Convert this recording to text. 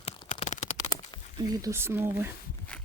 Від основи.